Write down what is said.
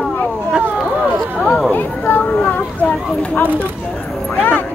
Oh, it's going off.